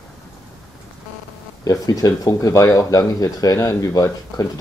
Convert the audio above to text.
Ja, Friedhelm Funkel war ja auch lange hier Trainer. Inwieweit könnte